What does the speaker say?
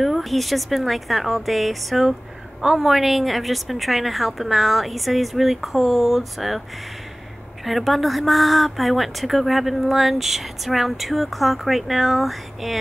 He's just been like that all day. So all morning I've just been trying to help him out. He said he's really cold, so try to bundle him up. I went to go grab him lunch. It's around 2 o'clock right now, and